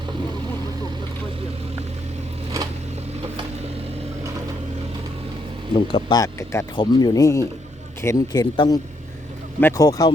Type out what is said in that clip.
ลุงกระปากกะถมอยู่นี่ เข็นต้องแมคโครเข้า